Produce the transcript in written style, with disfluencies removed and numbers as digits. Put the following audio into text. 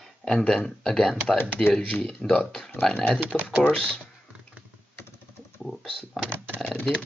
And then again type dlg.lineEdit, of course. Oops, line edit.